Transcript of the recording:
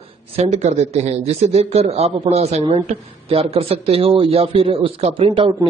Send कर देते हैं, जिसे देखकर आप अपना असाइनमेंट तैयार कर सकते हो या फिर उसका प्रिंट आउट।